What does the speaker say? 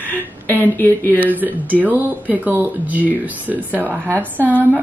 And it is dill pickle juice. So I have some